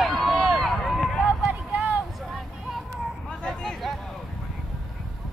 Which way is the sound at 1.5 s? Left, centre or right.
Right.